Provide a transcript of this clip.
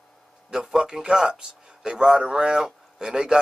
The fucking cops. They ride around and they got